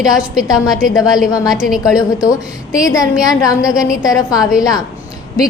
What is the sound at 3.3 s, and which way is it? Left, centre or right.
A woman's voice, centre.